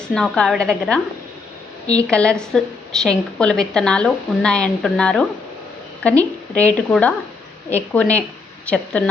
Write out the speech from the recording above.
ఒక ఆవిడ దగ్గర ఈ కలర్స్ శంకుపూల విత్తనాలు ఉన్నాయంటున్నారు, కానీ రేటు కూడా ఎక్కువనే చెప్తున్నారు.